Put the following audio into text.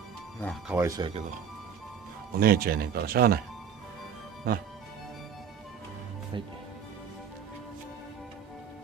なあ、かわいそうやけど。お姉ちゃんやねんからしゃあない。な。はい。